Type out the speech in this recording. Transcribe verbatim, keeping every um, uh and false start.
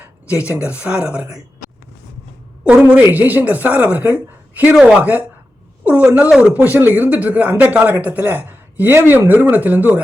Jaishankar sir அவர்கள். ஒரு முறை ஜெய்சங்கர் சார் அவர்கள் ஹீரோவாக ஒரு நல்ல ஒரு பொசிஷனில் இருந்துட்டு இருக்கிற அந்த காலகட்டத்தில் ஏவிஎம் நிறுவனத்திலேருந்து ஒரு